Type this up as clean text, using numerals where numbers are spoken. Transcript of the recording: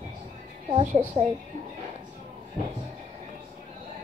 Now it's just like.